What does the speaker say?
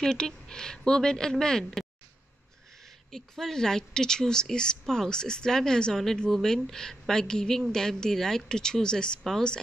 Women and men. Equal right to choose a spouse. Islam has honored women by giving them the right to choose a spouse.